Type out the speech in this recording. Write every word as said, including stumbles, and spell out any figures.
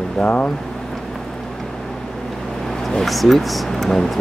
Down, tight seats, and then